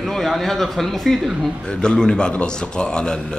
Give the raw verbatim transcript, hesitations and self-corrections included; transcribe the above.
انه يعني هذا فن مفيد لهم. دلوني بعض الأصدقاء على.